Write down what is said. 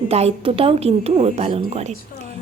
দায়িত্বটাও কিন্তু ও পালন করে।